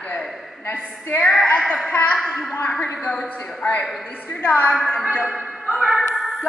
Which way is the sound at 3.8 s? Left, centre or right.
Centre.